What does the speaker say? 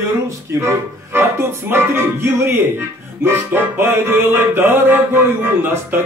Русский был, а тут смотри, еврей. Ну что поделать, дорогой, у нас так.